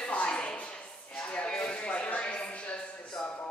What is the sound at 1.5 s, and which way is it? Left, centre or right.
Music, centre.